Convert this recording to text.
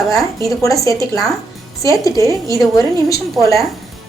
இது கூட சேர்த்துக்கலாம். சேர்த்துட்டு இது ஒரு நிமிஷம் போல்.